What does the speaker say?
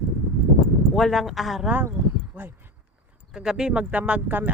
Walang araw. Way. Kagabi magdamag kami.